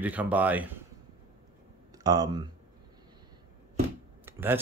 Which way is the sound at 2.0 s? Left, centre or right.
Centre.